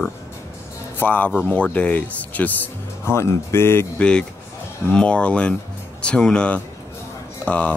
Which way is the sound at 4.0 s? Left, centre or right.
Centre.